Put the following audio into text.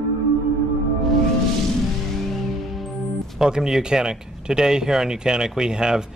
Welcome to Youkanic. Today here on Youkanic we have